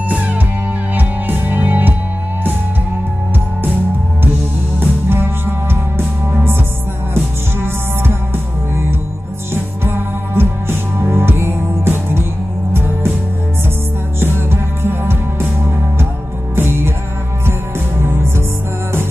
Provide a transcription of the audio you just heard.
Gdyby można zostawić wszystko i udać się w podróż incognito, zostać żebrakiem albo pijakiem, zostawić.